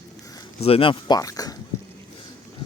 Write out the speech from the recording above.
Зайдемо в парк.